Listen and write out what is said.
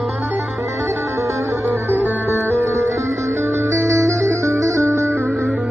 (no speech)